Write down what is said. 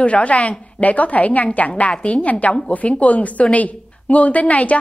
Rõ ràng để có thể ngăn chặn đà tiến nhanh chóng của phiến quân Sunni. Nguồn tin này cho.